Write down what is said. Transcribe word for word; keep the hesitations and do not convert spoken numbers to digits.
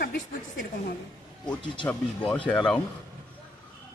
ছাব্বিশ পঁচিশ এরকম হবে। পঁচিশ ছাব্বিশ বয়স অ্যারাউন্ড।